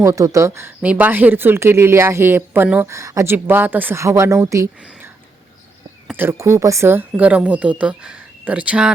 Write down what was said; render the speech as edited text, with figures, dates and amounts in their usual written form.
होत होतं. मी बाहेर चूल केलेली आहे, पण अजिबात असं हवा नव्हती, तर खूप असं गरम होत होतं. तर छान.